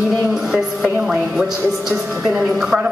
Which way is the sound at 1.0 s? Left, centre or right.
Centre.